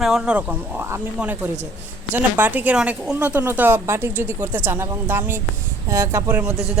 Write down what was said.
অন্যরকম আমি মনে করি যে জন্য বাটিকের অনেক উন্নত উন্নত বাটিক যদি করতে চান এবং দামি কাপড়ের মধ্যে যদি।